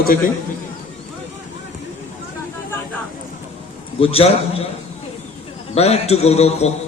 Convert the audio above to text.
থেকে Gujjar back to গোলরক্ষক।